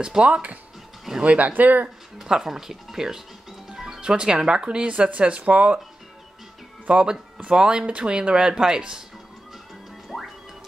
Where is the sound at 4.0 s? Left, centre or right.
Right.